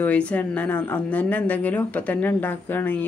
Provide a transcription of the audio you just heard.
ഒഴിച്ച എണ്ണ അന്ന് തന്നെ എന്തെങ്കിലും അപ്പം തന്നെ ഉണ്ടാക്കുകയാണെങ്കിൽ.